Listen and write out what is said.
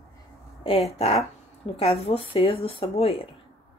É, tá? No caso, vocês do Saboeiro.